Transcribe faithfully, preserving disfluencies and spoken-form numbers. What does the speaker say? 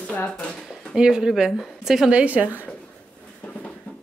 Slapen. En hier is Ruben. Twee van deze.